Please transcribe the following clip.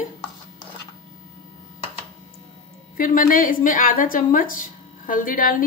फिर मैंने इसमें आधा चम्मच हल्दी डालनी।